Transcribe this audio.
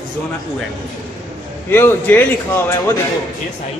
जोना उएगो। ये जे लिखा हुआ है, वो देखो। ये साहिल।